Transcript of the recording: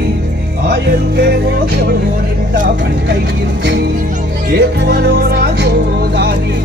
ఆ ఎరుపేమో గోరింట పంటయ్యింది, ఏకువలో నా గోదారి.